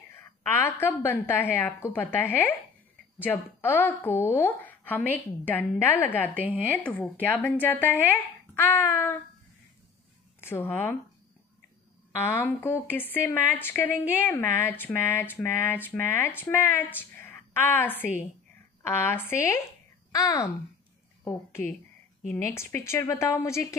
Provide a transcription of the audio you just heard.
आ कब बनता है आपको पता है? जब अ को हम एक डंडा लगाते हैं तो वो क्या बन जाता है? आ। सो हम आम को किससे मैच करेंगे? Match match match match match. आ से, आ से आम। ओके, ये नेक्स्ट पिक्चर बताओ मुझे क्या।